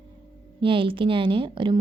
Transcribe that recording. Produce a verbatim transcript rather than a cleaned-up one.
ഇനി അതിലേക്ക് ഞാൻ ഒരു